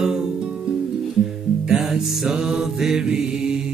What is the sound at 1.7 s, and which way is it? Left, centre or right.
Music, centre.